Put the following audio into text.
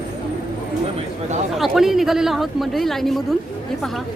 आपणही निघालेलो आहोत मंडळी लाईनीमधून. हे पहा.